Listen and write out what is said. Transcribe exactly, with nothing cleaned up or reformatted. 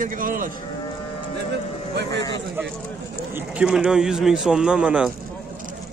Ikki million yuz ming so'mdan mana.